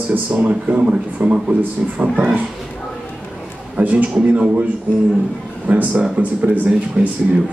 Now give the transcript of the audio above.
Sessão na Câmara, que foi uma coisa assim fantástica. A gente culmina hoje com esse presente, com esse livro.